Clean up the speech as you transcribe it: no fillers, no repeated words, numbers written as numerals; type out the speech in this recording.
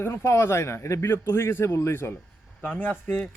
এখন পাওয়া যায় না, এটা বিলুপ্ত হয়ে গেছে বললেই চলে। তো আমি আজকে